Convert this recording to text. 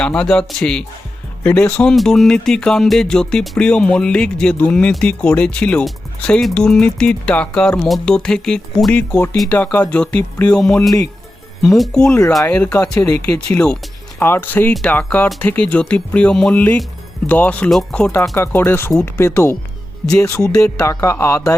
জানা যাচ্ছে, রেশন দুর্নীতিকাণ্ডে জ্যোতিপ্রিয় মল্লিক যে দুর্নীতি করেছিল, সেই দুর্নীতির টাকার মধ্য থেকে 20 কোটি টাকা জ্যোতিপ্রিয় মল্লিক মুকুল রায়ের কাছে রেখেছিল। আর সেই টাকার থেকে জ্যোতিপ্রিয় মল্লিক 10 লক্ষ টাকা করে সুদ পেত, যে সুদের টাকা আদায়।